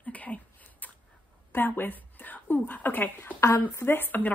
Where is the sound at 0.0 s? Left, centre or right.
Left.